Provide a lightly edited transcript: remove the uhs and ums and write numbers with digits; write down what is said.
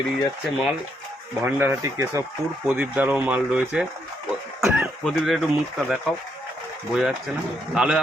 বেরিয়ে যাচ্ছে মাল ভান্ডারহাটি কেশবপুর। প্রদীপদারও মাল রয়েছে। প্রদীপদার একটু মুখটা দেখাও, বোঝা যাচ্ছে না। তাহলে।